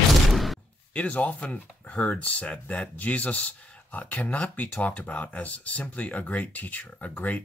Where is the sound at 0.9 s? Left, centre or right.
Left.